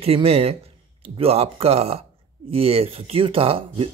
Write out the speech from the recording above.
में जो आपका ये सचिव था।